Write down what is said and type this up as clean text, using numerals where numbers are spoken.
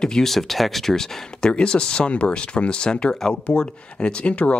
Use of textures, there is a sunburst from the center outboard, and it's interrupted.